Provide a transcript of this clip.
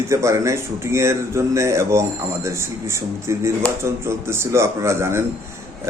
দিতে পারে নাই শুটিংয়ের জন্য এবং আমাদের শিল্পী সমিতির নির্বাচন চলতেছিল, আপনারা জানেন।